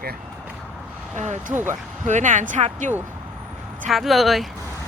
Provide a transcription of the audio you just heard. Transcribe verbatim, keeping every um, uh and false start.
เออ ถูกอ่ะ เหอนานชัดอยู่ ชัดเลย